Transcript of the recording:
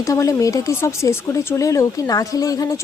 বলে, মেয়েটা কি সব শেষ করে চলে এলো? ও কি না খেলে এখানে?